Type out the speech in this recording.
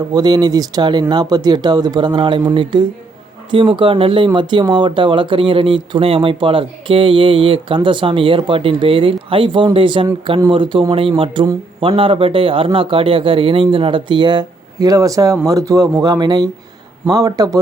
உதயநிதி ஸ்டாலின் 48வது பிறந்தநாளை முன்னிட்டு திமுக நெல்லை மத்திய மாவட்ட வழக்கறிஞரணி துணை அமைப்பாளர் KAA Kandasamy ஏற்பாட்டின் பெயரில் ஐ ஃபவுண்டேஷன் கண் மருத்துவமனை மற்றும் வண்ணாரப்பேட்டை அருணா கார்டியாக்கர் இணைந்து நடத்திய இலவச மருத்துவ முகாமினை மாவட்ட.